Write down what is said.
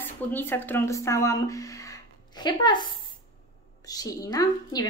Spódnica, którą dostałam chyba z Sheina? Nie wiem.